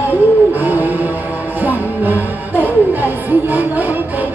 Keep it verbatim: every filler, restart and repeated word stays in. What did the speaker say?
Yellow, yellow.